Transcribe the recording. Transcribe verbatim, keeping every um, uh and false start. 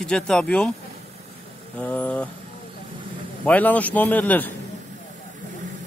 Жети объем. Байланыш номерлер.